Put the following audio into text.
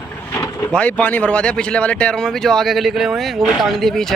भाई पानी भरवा दिया पिछले वाले टायरों में भी, जो आगे के निकले हुए हैं वो भी टांग दिए पीछे।